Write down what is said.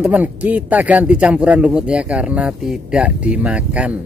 Teman, kita ganti campuran lumutnya karena tidak dimakan.